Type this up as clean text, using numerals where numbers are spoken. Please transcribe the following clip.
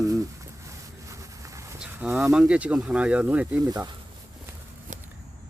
참한 게 지금 하나 눈에 띕니다.